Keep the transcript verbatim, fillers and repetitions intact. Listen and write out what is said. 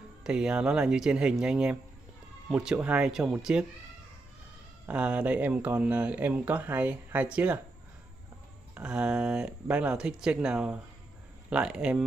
Thì à, nó là như trên hình nha anh em, một triệu hai cho một chiếc. À, đây em còn à, em có hai hai chiếc à. À, bác nào thích chiếc nào lại em.